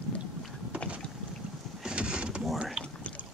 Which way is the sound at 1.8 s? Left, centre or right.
Right.